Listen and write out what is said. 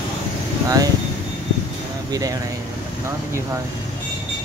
Đấy, video này mình nói bao nhiêu thôi.